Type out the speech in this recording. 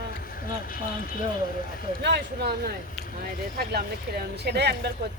না, পান ছিল। নয় শোনা নয়, রে থাকলাম না খেলাম সেটাই আনবার।